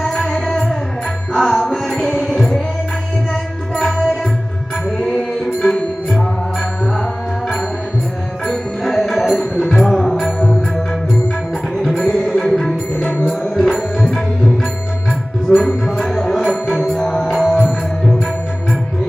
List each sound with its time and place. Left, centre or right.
0.0 s music: centre
3.9 s music: centre
4.9 s music: centre
5.4 s music: centre
8.4 s music: centre
9.0 s music: centre
9.7 s music: centre
11.7 s music: centre
13.6 s tabla: centre
15.5 s music: centre